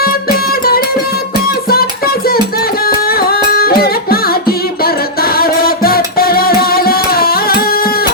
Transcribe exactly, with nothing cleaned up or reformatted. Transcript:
ನಡಿಬೇಕು ಸತ್ಯ ಸಿದ್ಧಗ. ಬೆಳಕಾಗಿ ಬರ್ತಾರೋ ಕತ್ತಲದಾಗ.